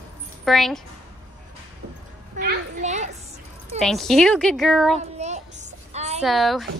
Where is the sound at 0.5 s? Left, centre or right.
Centre.